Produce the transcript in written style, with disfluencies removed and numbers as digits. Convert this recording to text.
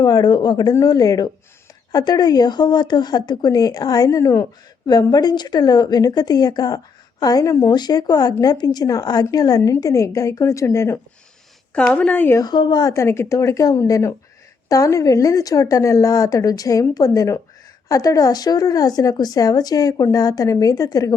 వాడు ఒకడునూ లేడు. అతడు యెహోవాతో హత్తుకుని ఆయనను వెంబడించుటలో వెనుక తీయక ఆయన మోషేకు ఆజ్ఞాపించిన ఆజ్ఞలన్నింటినీ గైకొనుచుండెను. కావున యెహోవా అతనికి తోడుగా ఉండెను. తాను వెళ్ళిన చోటనెల్లా అతడు జయం పొందెను. అతడు అష్షూరు రాజునకు సేవ చేయకుండా అతని మీద తిరుగు.